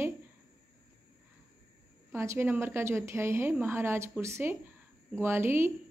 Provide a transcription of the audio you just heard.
पांचवें नंबर का जो अध्याय है महाराजपुर से ग्वाली